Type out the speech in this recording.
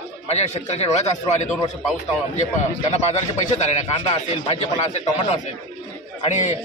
माझ्या शेतकऱ्याच्या डोळ्यात अश्रू आले. 2 वर्ष पाऊस म्हणजे त्यांना बाजाराचे पैसे झाले नाही. कांदा असेल, भाजीपाला असेल, टोमॅटो असेल आणि.